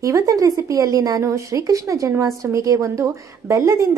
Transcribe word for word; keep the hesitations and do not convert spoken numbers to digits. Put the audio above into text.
ಇವತ್ತಿನ ರೆಸಿಪಿಯಲ್ಲಿ ನಾನು ಶ್ರೀಕೃಷ್ಣ ಜನ್ಮಾಷ್ಟಮಿಗೆ ಒಂದು ಬೆಲ್ಲದಿಂದ